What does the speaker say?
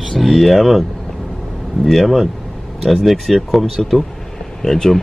Yeah, man. Yeah, man. As next year comes so too, I jump.